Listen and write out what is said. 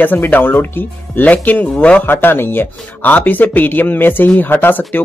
भी डाउनलोड की, लेकिन वह हटा नहीं है। आप इसे पेटीएम में से ही हटा सकते हो।